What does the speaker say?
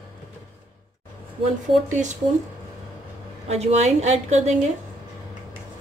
1/4 teaspoon अजवाइन add कर देंगे।